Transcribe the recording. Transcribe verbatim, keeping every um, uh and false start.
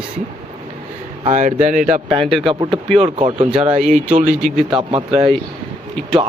আর দেন এটা প্যান্টের কাপড়টা পিওর কটন। যারা এই চল্লিশ ডিগ্রি তাপমাত্রায় একটু।